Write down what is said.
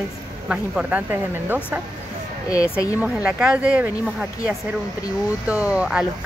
Más importantes de Mendoza. Seguimos en la calle, venimos aquí a hacer un tributo a los